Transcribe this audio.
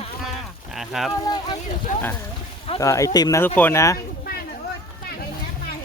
ครับ อ่ะ ก็ไอติมนะทุกคนนะ